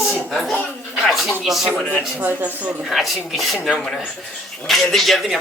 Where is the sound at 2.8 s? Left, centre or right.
Centre.